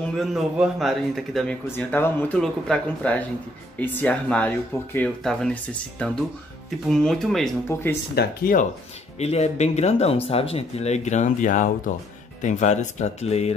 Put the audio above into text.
O meu novo armário, gente, aqui da minha cozinha. Eu tava muito louco pra comprar, gente, esse armário, porque eu tava necessitando, tipo, muito mesmo. Porque esse daqui, ó, ele é bem grandão, sabe, gente? Ele é grande e alto, ó. Tem várias prateleiras.